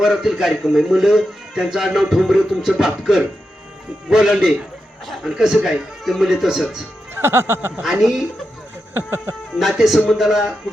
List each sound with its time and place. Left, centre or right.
0.0 s a man's voice: centre
7.2 s music: right
7.8 s a man's voice: centre
8.9 s a sound: right
9.6 s speech: centre